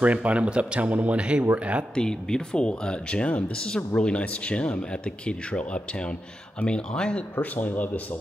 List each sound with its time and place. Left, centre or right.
0.0 s speech: right
2.0 s speech: centre
3.5 s speech: left
7.3 s speech: left